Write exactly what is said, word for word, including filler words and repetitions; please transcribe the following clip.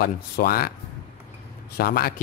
Phần xóa xóa mã.